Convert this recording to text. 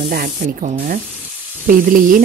வந்து ஆட் பண்ணிக்கோங்க. இப்போ இதுலேயே.